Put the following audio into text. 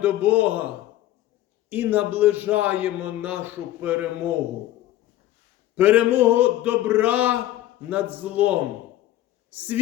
До Бога і наближаємо нашу перемогу. Перемогу добра над злом.